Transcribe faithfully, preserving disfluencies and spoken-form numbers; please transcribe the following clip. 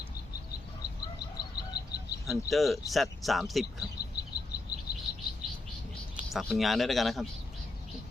Hunter แซด สามสิบ ครับ ฝากผลงานด้วยแล้วกันนะครับ